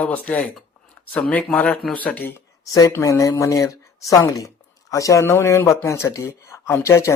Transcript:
बसले आहेत. सम्यक महाराष्ट्र न्यूजसाठी सैफ मनेर, सांगली. अशा नवनवीन बातम्यांसाठी आमच्या चॅनल.